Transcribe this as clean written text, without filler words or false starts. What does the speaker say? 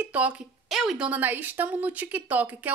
TikTok. Eu e Dona Nair estamos no TikTok, que é